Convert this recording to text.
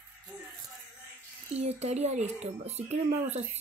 Y estaría listo. Si quieren vamos a